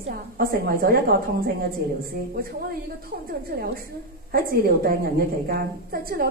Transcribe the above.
我成為咗一個痛症嘅治療師。我成為了一個痛症治療師。喺治療病人嘅期間，在治療。